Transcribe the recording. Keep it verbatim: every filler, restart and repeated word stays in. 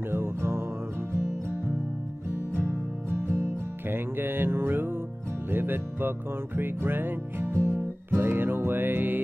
No harm. Kanga and Roo live at Buckhorn Creek Ranch, playing away.